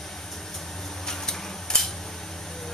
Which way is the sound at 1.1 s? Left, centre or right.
Centre.